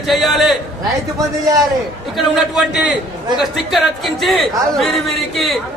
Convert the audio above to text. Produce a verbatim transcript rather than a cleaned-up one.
చేయాలి. రైతు బంధు చేయాలి. ఇక్కడ ఉన్నటువంటి ఒక స్టిక్కర్ అతికించి వీరి వీరికి.